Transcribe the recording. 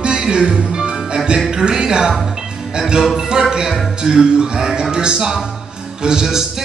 Dee-doo and dickory-dock, and don't forget to hang up your sock, 'cause just